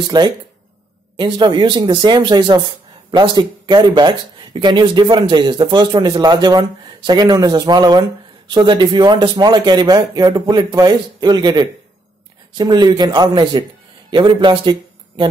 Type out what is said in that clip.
Like, instead of using the same size of plastic carrybags, you can use different sizes. The first one is a larger one, second one is a smaller one, so that if you want a smaller carry bag, you have to pull it twice, you will get it. Similarly, you can organize it. Every plastic can